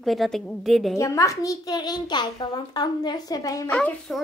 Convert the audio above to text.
Ik weet dat ik dit deed. Je mag niet erin kijken, want anders ben je een beetje soort.